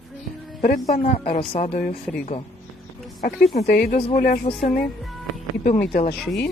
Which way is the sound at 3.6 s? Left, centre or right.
Left.